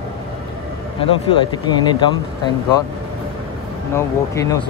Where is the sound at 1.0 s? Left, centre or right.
Centre.